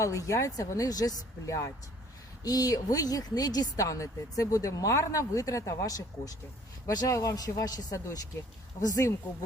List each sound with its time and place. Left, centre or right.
0.0 s speech: left
2.4 s a woman's voice: left
7.9 s a woman's voice: left